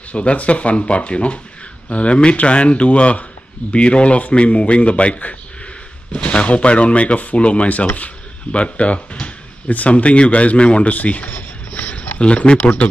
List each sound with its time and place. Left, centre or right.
0.1 s a man's voice: left